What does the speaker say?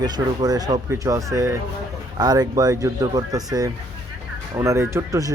শুরু করে সব কিছু আছে। আরেক ভাই যুদ্ধ করতেছে। ওনার এই ছোট্ট।